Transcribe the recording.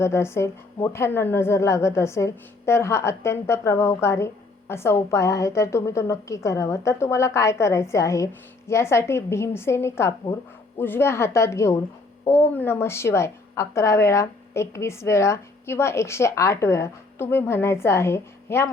असेल, मोठ्यांना नजर लागत असेल तर हा अत्यंत प्रभावकारी असा उपाय आहे, तर तुम्ही तो नक्की करावा. तर तुम्हाला काय करायचे आहे, यासाठी भीमसेनी कापूर उजव्या हातात घेऊन ओम नमः शिवाय 11 वेळा, 21 वेळा किंवा 108 वेळा तुम्ही म्हणायचं आहे. ह्या.